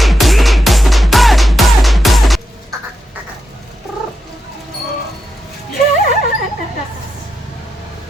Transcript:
(no speech)